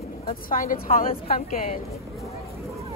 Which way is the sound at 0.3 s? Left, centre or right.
Left.